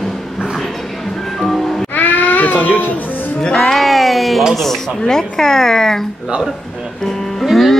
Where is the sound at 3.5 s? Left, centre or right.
Centre.